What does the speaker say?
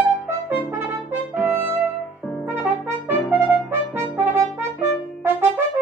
(no speech)